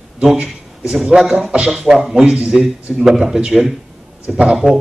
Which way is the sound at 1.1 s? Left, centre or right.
Centre.